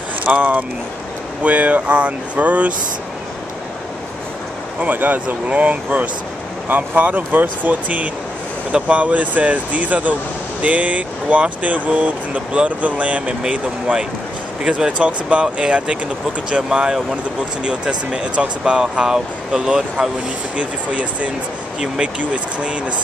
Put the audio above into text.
We're on verse, oh my God, it's a long verse. I'm part of verse 14, but the part where it says, they washed their robes in the blood of the Lamb and made them white. Because what it talks about, and I think in the book of Jeremiah, one of the books in the Old Testament, it talks about how the Lord, how when He forgives you for your sins, He will make you as clean as